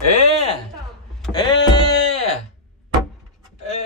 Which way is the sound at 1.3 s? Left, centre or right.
Centre.